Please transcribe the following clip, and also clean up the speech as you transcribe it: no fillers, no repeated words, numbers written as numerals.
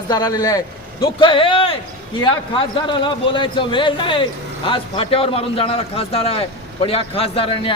खासदार आलेले आहे. दुःख हे आहे की या खासदाराला बोलायचं वेळ नाही. आज फाट्यावर मारून जाणारा खासदार आहे, पण या खासदारांनी.